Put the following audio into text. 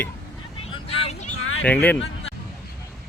แทงเล่น